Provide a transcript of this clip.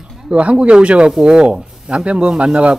그 한국에 오셔갖고 남편분 만나갖고.